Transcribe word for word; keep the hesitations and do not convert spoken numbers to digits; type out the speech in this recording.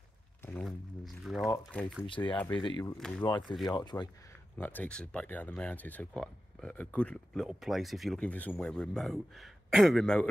And then there's the archway through to the abbey that you ride through the archway, and that takes us back down the mountain. So quite a, a good little place if you're looking for somewhere remote, remote.